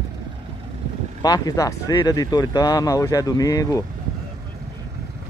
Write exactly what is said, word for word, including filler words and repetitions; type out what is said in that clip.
Parques das Feiras de Toritama, hoje é domingo.